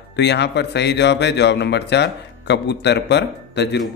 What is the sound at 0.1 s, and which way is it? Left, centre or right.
Speech, left.